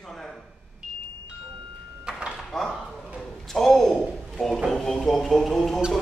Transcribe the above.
Huh? Toe. Toe, toe, toe, toe, toe, toe, toe, toe.